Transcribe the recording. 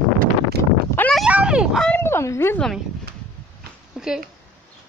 Παναγιά μου! Α, είναι που δάμε, είναι δάμε. Οκ.